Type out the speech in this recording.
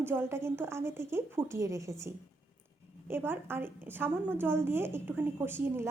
জলটা কিন্তু আগে থেকেই ফুটিয়ে রেখেছি। এবার আর সামান্য জল দিয়ে একটুখানি কষিয়ে নিলাম।